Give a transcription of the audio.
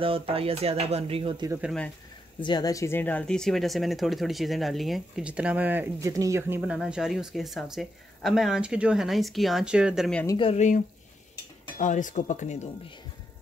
होता या ज़्यादा बन रही होती तो फिर मैं ज़्यादा चीज़ें डालती। इसी वजह से मैंने थोड़ी थोड़ी चीज़ें डाली हैं कि जितना मैं जितनी यखनी बनाना चाह रही हूँ उसके हिसाब से। अब मैं आंच के जो है ना इसकी आंच दरमियानी कर रही हूँ और इसको पकने दूँगी।